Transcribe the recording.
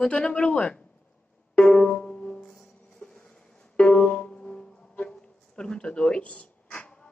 Pergunta número 1. Pergunta 2.